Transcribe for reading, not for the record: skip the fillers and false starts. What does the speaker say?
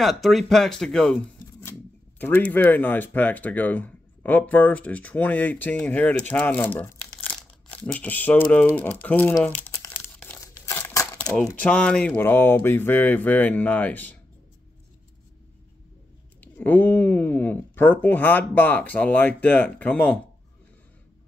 Got three packs to go. Three very nice packs to go. Up first is 2018 Heritage High Number. Mr. Soto, Acuna, Ohtani would all be very, very nice. Ooh, purple hot box. I like that. Come on.